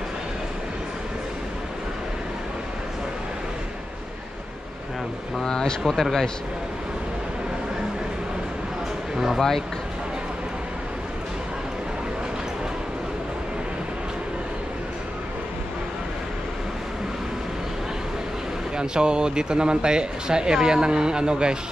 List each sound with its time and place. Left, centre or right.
5.4 s speech: centre
9.1 s speech: centre
18.8 s speech: right